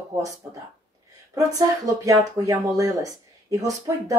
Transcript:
Господа. Про це, хлоп'ятко, я молилась, і Господь дав.